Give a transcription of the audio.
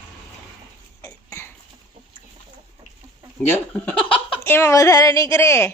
જો. એમાં વધારે નીકળે.